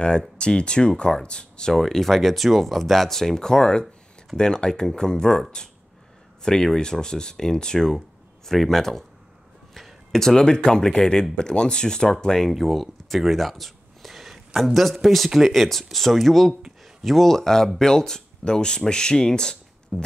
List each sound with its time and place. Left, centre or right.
0.4 s speech: left
1.7 s speech: centre
6.4 s speech: centre
12.4 s a sound: centre
14.6 s speech: centre
19.9 s music: centre